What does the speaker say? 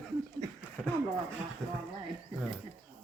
เฮาหลอกหลอกไว้ เออ